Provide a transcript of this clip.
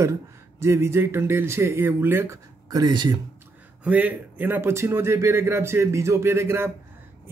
જે વિજય ટંડેલ છે એ ઉલ્લેખ કરે છે. હવે એના પછીનો જે પેરેગ્રાફ છે, બીજો પેરેગ્રાફ.